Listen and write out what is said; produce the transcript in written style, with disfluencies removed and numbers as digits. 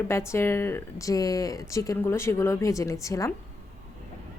ব্যাচের যে চিকেনগুলো সেগুলো ভেজে নিচ্ছিলাম।